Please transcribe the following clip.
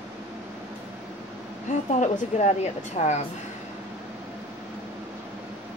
I thought it was a good idea at the time.